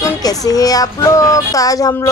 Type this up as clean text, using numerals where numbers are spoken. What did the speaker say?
कैसे हैं आप लोग? तो आज हम लोग।